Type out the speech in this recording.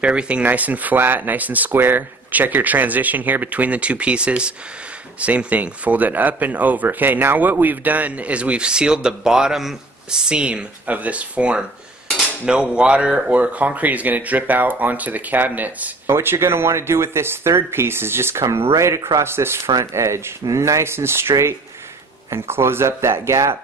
Everything nice and flat, nice and square. Check your transition here between the two pieces. Same thing, fold it up and over. Okay, now what we've done is we've sealed the bottom seam of this form. No water or concrete is going to drip out onto the cabinets. Now what you're going to want to do with this third piece is just come right across this front edge, nice and straight, and close up that gap.